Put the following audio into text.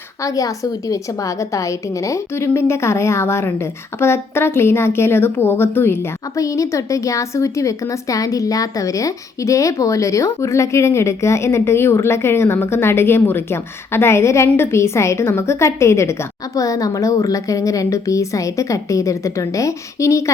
ആ ഗ്യാസ് കുറ്റി വെച്ച ഭാഗത്തായിട്ട് ഇങ്ങനെ തുരുമ്പിന്റെ കറയാവാറുണ്ട്. അപ്പോൾ അത് എത്ര ക്ലീൻ ആക്കിയാലും അത് പോകത്തുമില്ല. അപ്പോൾ ഇനി തൊട്ട് ഗ്യാസ് കുറ്റി വെക്കുന്ന സ്റ്റാൻഡ് ഇല്ലാത്തവർ ഇതേപോലൊരു ഉരുളക്കിഴങ്ങ് എടുക്കുക. എന്നിട്ട് ഈ ഉരുളക്കിഴങ്ങ് നമുക്ക് നടുകെ മുറിക്കാം. അതായത് 2 പീസായിട്ട് നമുക്ക് കട്ട് ചെയ്തെടുക്കാം. അപ്പോൾ നമ്മൾ ഉരുളക്കിഴങ്ങ് 2 പീസായിട്ട് കട്ട് ചെയ്തെടുത്തിട്ടുണ്ട്. ഇനി